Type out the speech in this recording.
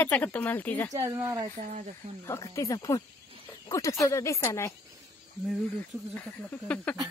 का तुम्हाला तिचा? रिचार्ज मारायचा माझ्या फोनला. हो का, तिचा फोन कुठं सुद्धा दिसा नाही. मी व्हिडिओ चुकीचा टाकला काय?